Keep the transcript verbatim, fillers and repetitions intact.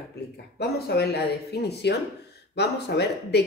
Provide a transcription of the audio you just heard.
Explica. Vamos a ver la definición, vamos a ver de